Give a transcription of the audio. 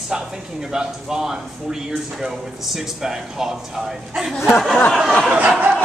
Stop thinking about Devon 40 years ago with the six-pack hog-tied.